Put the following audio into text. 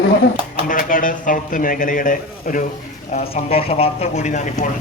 Ambazhakkad south മേഖലയുടെ ഒരു സന്തോഷ വാർത്ത കൂടി ഞാനിപ്പോൾ.